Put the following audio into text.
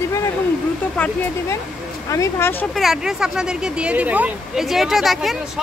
দিবেন এবং দ্রুত পাঠিয়ে দিবেন। আমি ভাইয়ার শপের অ্যাড্রেস আপনাদেরকে দিয়ে দিব। এই যে এটা দেখেন।